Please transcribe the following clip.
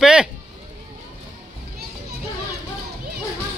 पे।